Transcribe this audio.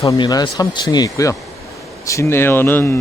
터미널 3층에 있고요. 진에어는